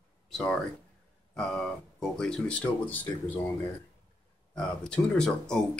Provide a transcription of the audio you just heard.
Sorry. Gold plate tuners still with the stickers on there. The tuners are okay.